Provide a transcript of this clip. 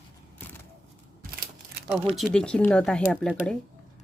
अहोची देखील नथ आहे आपल्याकडे.